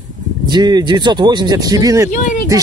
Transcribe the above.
980 Хибины.